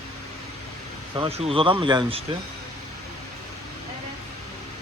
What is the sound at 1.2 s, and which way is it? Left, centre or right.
Speech, centre.